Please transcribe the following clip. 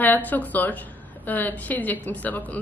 Hayat çok zor. Bir şey diyecektim size, bakın.